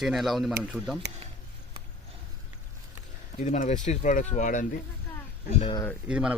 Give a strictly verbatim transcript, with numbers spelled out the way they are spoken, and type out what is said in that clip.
చేను ఎలా ఉంది మనం చూద్దాం. ఇది మన వెస్టీజ్ ప్రోడక్ట్స్ వాడంది. అండ్ ఇది మన.